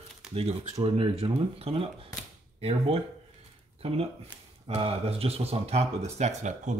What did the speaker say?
League of Extraordinary Gentlemen coming up. Airboy coming up. That's just what's on top of the stacks that I pulled.